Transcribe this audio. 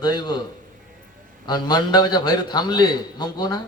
दैव. आणि मंडपाच्या बाहेर थांबले मग कोणा?